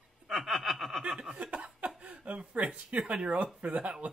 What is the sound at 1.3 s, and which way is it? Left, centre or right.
Speech, right.